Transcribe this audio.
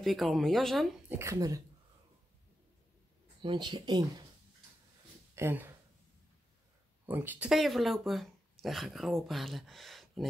Heb ik al mijn jas aan. Ik ga met de rondje 1 en rondje 2 even lopen. Dan ga ik Ro ophalen. Dan